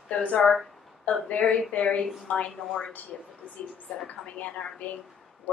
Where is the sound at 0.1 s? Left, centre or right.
Left.